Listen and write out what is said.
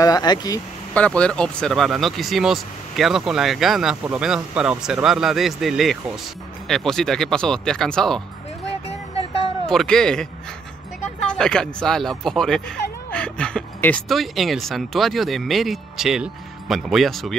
Aquí para poder observarla. No quisimos quedarnos con las ganas, por lo menos para observarla desde lejos. Esposita, ¿qué pasó? ¿Te has cansado? Me voy a quedar en el carro. ¿Por qué? Estoy cansada. Está cansada la pobre. Estoy en el santuario de Meritxell. Bueno, voy a subir.